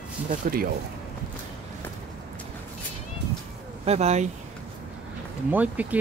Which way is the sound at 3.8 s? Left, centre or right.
Right.